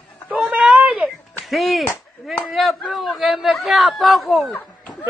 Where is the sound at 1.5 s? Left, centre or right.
Centre.